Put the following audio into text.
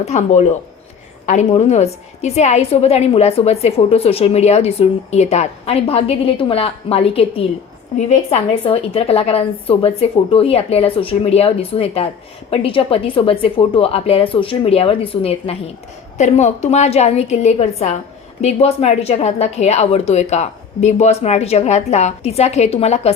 थांबवलं आणि म्हणूनच तिचे आईसोबत आणि मुलासोबतचे फोटो सोशल मीडियावर दिसून येतात. आणि भाग्य दिले तू मला मालिकेतील विवेक सांगळेसह इतर कलाकारांसोबतचे फोटोही आपल्याला सोशल मीडियावर दिसून येतात, पण तिच्या पतीसोबतचे फोटो आपल्याला सोशल मीडियावर दिसून येत नाहीत. तर मग तुम्हाला जान्हवी किल्लेकरचा बिग बॉस मराठीच्या घरातला खेळ आवडतोय का? बिग बॉस मराठीच्या घरातला तिचा खेळ तुम्हाला कसा